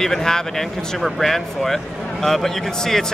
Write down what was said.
Even have an end consumer brand for it, but you can see it's